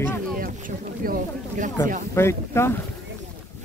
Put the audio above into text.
Perfetta.